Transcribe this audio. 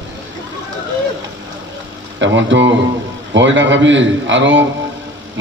Hemonto, bhoi nakhabi, aro.